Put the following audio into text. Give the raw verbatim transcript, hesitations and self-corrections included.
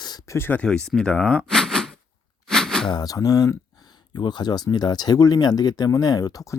표시가 되어 있습니다. 자, 저는 이걸 가져왔습니다. 재굴림이 안 되기 때문에 이 토큰.